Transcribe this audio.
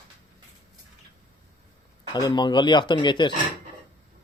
Hadi mangalı yaktım, getir.